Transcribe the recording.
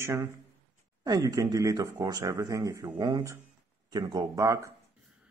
And you can delete, of course, everything if you want. You can go back.